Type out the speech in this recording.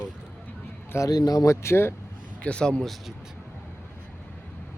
তারই নাম হচ্ছে কেশব মসজিদ।